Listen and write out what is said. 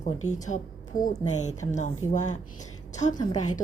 คนที่ชอบพูดในทำนองที่ว่า ชอบทำร้ายตัว